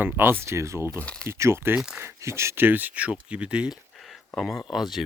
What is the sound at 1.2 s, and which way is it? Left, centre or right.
Speech, right.